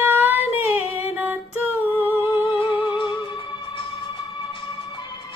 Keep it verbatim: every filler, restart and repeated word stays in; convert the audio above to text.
जाने ना तू।